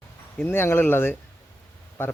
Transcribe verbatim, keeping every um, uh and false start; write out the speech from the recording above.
ഇന്ന് ഞങ്ങളുള്ളത്.